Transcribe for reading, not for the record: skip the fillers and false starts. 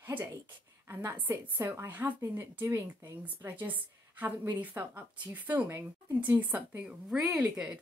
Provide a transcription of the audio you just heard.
Headache, and that's it. So I have been doing things, but I just haven't really felt up to filming. I've been doing something really good.